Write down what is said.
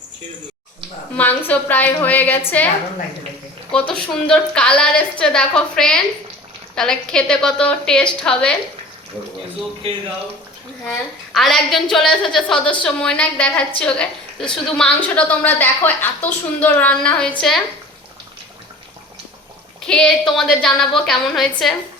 মাংস প্রায় হয়ে গেছে। কত সুন্দর কালার এসছে দেখো ফ্রেন্ড, তাহলে খেতে কত টেস্ট হবে। হ্যাঁ, আর একজন চলে এসেছে সদস্য মৈনাক, দেখাচ্ছি ওকে। তো শুধু মাংসটা তোমরা দেখো, এত সুন্দর রান্না হয়েছে। খেয়ে তোমাদের জানাবো কেমন হয়েছে।